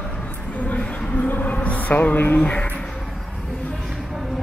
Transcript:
Sorry.